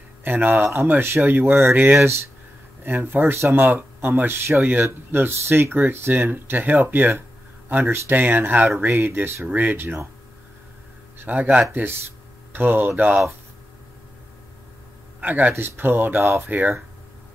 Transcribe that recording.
And I'm going to show you where it is. And first I'm going to show you the secrets and to help you understand how to read this original. So I got this pulled off. I got this pulled off here.